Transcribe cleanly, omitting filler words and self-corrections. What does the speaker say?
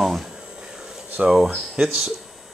So it's